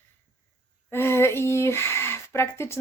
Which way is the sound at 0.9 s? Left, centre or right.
Left.